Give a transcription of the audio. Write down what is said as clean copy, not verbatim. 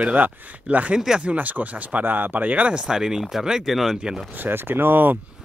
Verdad, la gente hace unas cosas para llegar a estar en internet que no lo entiendo. O sea, es que no.